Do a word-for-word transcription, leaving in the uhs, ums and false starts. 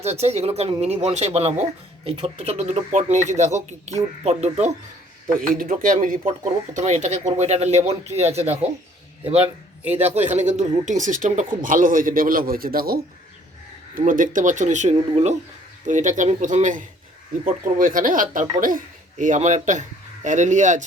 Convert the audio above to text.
আছে যেগুলোকে আমি মিনি বনসাই বানাবো। এই ছোট্ট ছোট্ট দুটো পট নিয়েছি, দেখো কি কিউট পট দুটো। তো এই দুটোকে আমি রিপোর্ট করব। প্রথমে এটাকে করবো, এটা একটা লেমন ট্রি আছে দেখো। এবার এই দেখো এখানে কিন্তু রুটিং সিস্টেমটা খুব ভালো হয়েছে, ডেভেলপ হয়েছে, দেখো তোমরা দেখতে পাচ্ছ নিশ্চয়ই রুটগুলো। তো এটাকে আমি প্রথমে রিপোর্ট করবো এখানে, আর তারপরে এই আমার একটা অ্যারেলিয়া আছে।